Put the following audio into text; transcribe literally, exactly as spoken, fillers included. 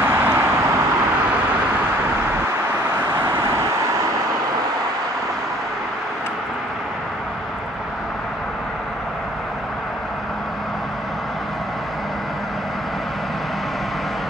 (no speech)